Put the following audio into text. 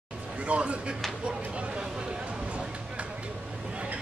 Good arm.